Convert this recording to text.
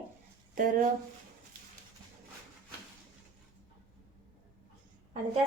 तर आणि त्या.